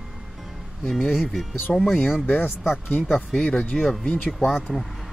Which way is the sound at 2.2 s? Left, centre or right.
Left.